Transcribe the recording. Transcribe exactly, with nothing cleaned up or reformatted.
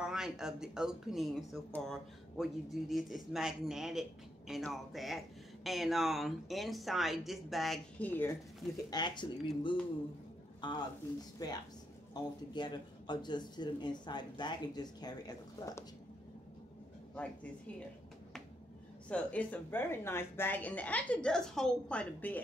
Of the opening so far where you do this, it's magnetic and all that. And um, inside this bag here, you can actually remove uh, these straps altogether, or just put them inside the bag and just carry it as a clutch like this here. So it's a very nice bag, and it actually does hold quite a bit.